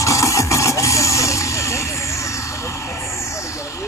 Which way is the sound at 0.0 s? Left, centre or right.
Left.